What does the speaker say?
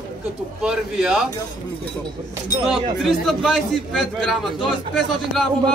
Като първия, но 325 грама, т.е. 500 грама по-малко.